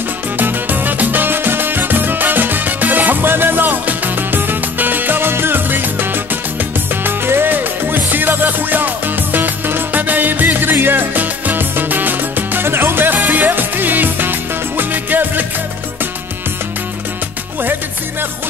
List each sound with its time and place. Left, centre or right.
0.4 s music: right